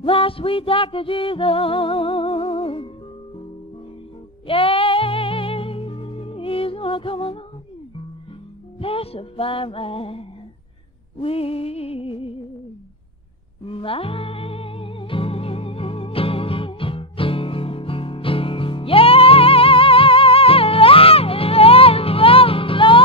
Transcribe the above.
My sweet Dr. Jesus, yeah, he's gonna come along and pacify my weary mind. Yeah.